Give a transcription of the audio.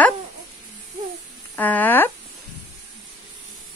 Up. Up.